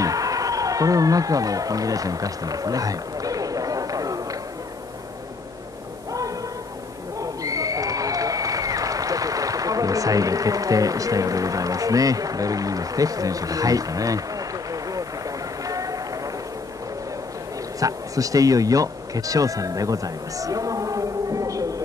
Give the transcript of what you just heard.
これをうまくコンビネーションを生かしてますね。はい。最後決定したようでございますね。ベルギーのステッシ選手が勝ちましたね。はい、さあ、そしていよいよ決勝戦でございます。